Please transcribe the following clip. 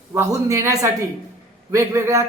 वाहून नेण्यासाठी वेगवेगळ्या.